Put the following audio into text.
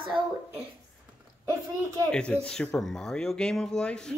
Also, if we get Is it Super Mario Game of Life?